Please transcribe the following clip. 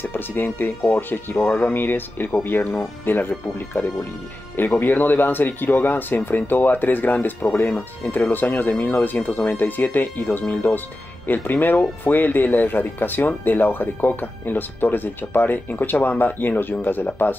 Vicepresidente Jorge Quiroga Ramírez, el gobierno de la República de Bolivia. El gobierno de Banzer y Quiroga se enfrentó a tres grandes problemas entre los años de 1997 y 2002. El primero fue el de la erradicación de la hoja de coca en los sectores del Chapare, en Cochabamba y en los Yungas de La Paz.